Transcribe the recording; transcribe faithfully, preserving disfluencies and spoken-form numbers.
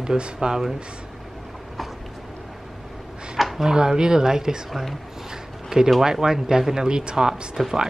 Those flowers. Oh my god, I really like this one. Okay, the white one definitely tops the black.